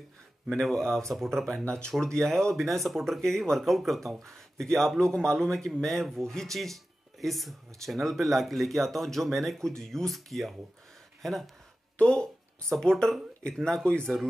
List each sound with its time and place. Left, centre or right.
0.5 s speech: centre
12.0 s speech: centre
12.7 s speech: centre